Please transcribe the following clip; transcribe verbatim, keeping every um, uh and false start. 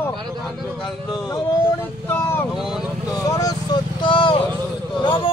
নমো নিত্যং সরস্বত নমো।